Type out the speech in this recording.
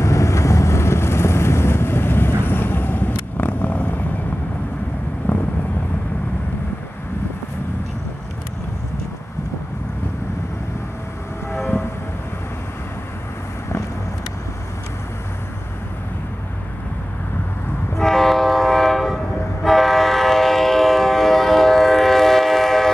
(no speech)